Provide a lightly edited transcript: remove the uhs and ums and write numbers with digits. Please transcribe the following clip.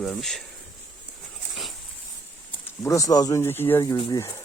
Vermiş. Burası da az önceki yer gibi bir